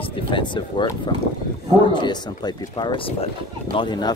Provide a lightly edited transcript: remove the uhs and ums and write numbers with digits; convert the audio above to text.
Defensive work from Jason Pipey Paris, but not enough.